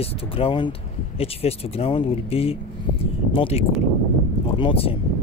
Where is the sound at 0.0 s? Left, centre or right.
Left.